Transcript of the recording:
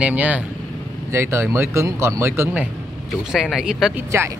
Em nhá, dây tời mới cứng, còn mới cứng này. Chủ xe này rất ít chạy.